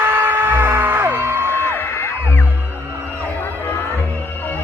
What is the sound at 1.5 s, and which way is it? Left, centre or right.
Music, left.